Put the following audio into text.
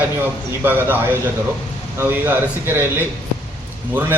ಈ ಭಾಗದ ಆಯೋಜಕರು. ನಾವು ಈಗ ಅರಸೀಕೆರೆಯಲ್ಲಿ ಮೂರನೇ.